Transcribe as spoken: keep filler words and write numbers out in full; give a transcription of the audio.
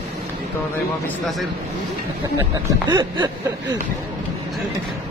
Dito tayo mamista, sir.